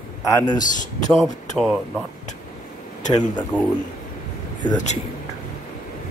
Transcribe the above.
And stop to not till the goal is achieved.